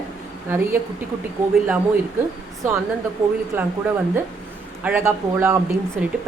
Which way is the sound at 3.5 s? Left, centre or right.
Centre.